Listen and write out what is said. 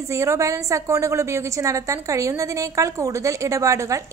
Zero balance അക്കൗണ്ടുകൾ ഉപയോഗിച്ച് നടത്താൻ കഴിയുന്നതിനേക്കാൾ കൂടുതൽ ഇടപാടുകൾ.